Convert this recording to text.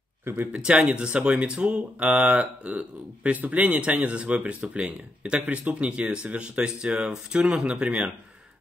Как бы тянет за собой мицву, а преступление тянет за собой преступление. И так преступники совершают. То есть в тюрьмах, например,